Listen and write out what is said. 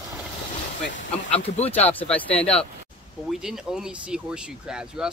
Wait, I'm Kabutops if I stand up. But we didn't only see horseshoe crabs. We